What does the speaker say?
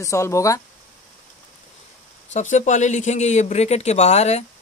Solve होगा। सबसे पहले लिखेंगे, ये ब्रैकेट के बाहर है।